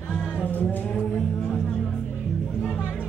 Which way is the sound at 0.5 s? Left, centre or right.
Left.